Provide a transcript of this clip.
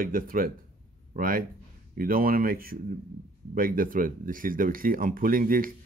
The thread, right? You don't want to make sure break the thread. This is the, see, I'm pulling this.